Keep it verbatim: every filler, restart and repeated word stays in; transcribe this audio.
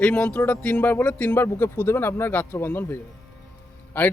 এই মন্ত্রটা তিনবার বলে তিনবার বুকে ফু দেবেন, আপনার গাত্রবন্ধন হয়ে যাবে। আর।